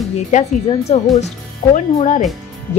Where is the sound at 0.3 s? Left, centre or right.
Left.